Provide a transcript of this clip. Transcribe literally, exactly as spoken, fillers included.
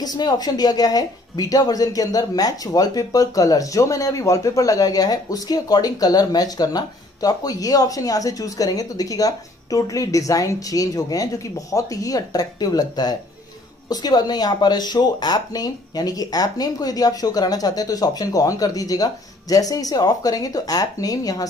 इसमें ऑप्शन दिया गया है बीटा वर्जन के अंदर match wallpaper colours, जो मैंने अभी वॉलपेपर लगाया गया है उसके according colour match करना। तो आपको ये ऑप्शन यहाँ से चूज करेंगे तो देखिएगा totally design change हो गए हैं, जो कि बहुत ही अट्रैक्टिव लगता है। उसके बाद में यहाँ पर है show app name, यानी कि ऐप नेम को यदि आप शो कराना चाहते हैं तो इस ऑप्शन को ऑन कर दीजिएगा। जैसे इसे ऑफ करेंगे तो ऐप नेम यहाँ।